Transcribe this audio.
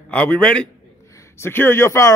Are we ready? Secure your firearm.